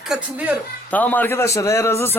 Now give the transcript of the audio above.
Katılıyorum. Tamam arkadaşlar, eğer hazırsanız.